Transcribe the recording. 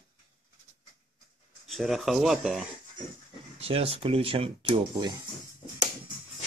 Шероховатая. Сейчас включим теплый.